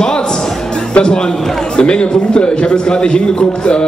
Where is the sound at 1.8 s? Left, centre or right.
Left.